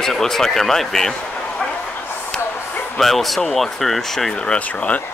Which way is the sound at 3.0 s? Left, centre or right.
Centre.